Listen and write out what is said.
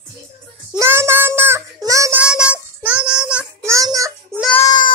No, no, no, no, no, no, no, no, no, no, no, no.